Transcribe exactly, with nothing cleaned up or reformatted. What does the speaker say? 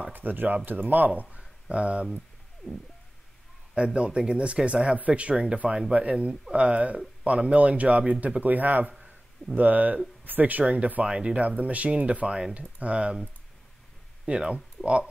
The job to the model. Um, I don't think in this case I have fixturing defined, but in uh, on a milling job you'd typically have the fixturing defined, you'd have the machine defined, um, you know, all,